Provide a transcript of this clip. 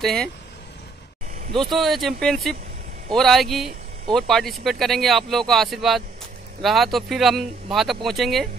हैं। दोस्तों ये चैंपियनशिप और आएगी और पार्टिसिपेट करेंगे, आप लोगों का आशीर्वाद रहा तो फिर हम वहाँ तक पहुँचेंगे।